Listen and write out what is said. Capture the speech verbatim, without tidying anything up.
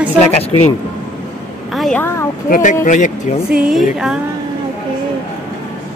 It's like a screen. Ay, ah, okay. Protect projection. Sí, Projection. Ah, okay.